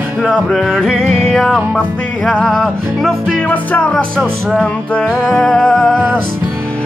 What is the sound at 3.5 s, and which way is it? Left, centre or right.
Music, centre.